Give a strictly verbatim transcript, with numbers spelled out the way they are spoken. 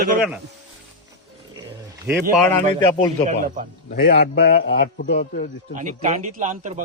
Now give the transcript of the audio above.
हे बघा ना, हे पान आणि त्या पोलचं पान, हे आठ बाय आठ फुटाचं डिस्टन्स. आणि कांडीतलं अंतर.